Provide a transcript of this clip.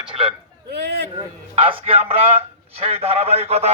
ছিলেন। আজকে আমরা সেই ধারাবাহিকতা।